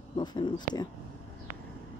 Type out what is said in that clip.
באופן מפתיע.